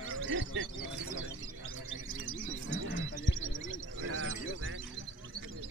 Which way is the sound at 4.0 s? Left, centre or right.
Right.